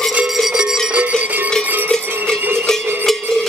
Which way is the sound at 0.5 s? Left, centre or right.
Centre.